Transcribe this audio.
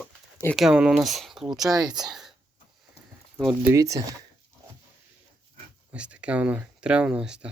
Яке воно у нас виходить. От дивіться. Ось таке воно, тре воно ось так.